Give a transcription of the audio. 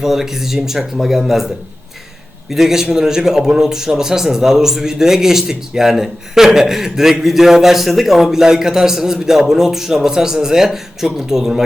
Alarak izleyeceğim hiç aklıma gelmezdi. Video geçmeden önce bir abone ol tuşuna basarsanız, daha doğrusu videoya geçtik yani. Direkt videoya başladık ama bir like atarsanız, bir de abone ol tuşuna basarsanız eğer çok mutlu olurum.